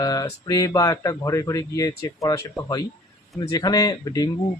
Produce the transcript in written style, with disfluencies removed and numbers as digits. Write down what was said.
Spray বা একটা ঘরে ঘরে গিয়ে চেক করা সেটা হয়ই, কিন্তু যেখানে ডেঙ্গু।